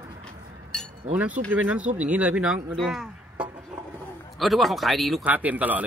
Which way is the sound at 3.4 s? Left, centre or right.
Centre.